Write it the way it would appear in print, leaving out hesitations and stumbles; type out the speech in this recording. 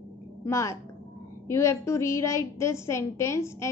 Mark. You have to rewrite this sentence.